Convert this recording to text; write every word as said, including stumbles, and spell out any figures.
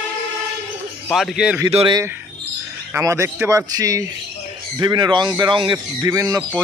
পার্কের ভিতরে আমরা দেখতে পাচ্ছি বিভিন্ন রং বেরঙের বিভিন্ন।